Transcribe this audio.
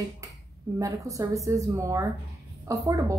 Make medical services more affordable.